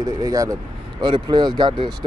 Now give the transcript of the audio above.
They got to, other players got to step.